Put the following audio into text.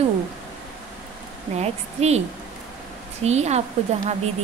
2। Next 3, 3 आपको जहाँ भी।